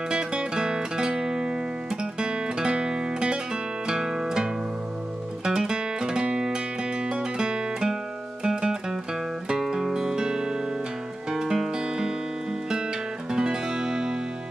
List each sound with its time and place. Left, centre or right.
0.1 s music: centre
13.3 s music: centre